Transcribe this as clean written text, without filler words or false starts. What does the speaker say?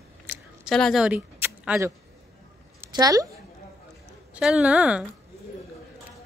चल आ जाओ री, आ जाओ, चल चल ना।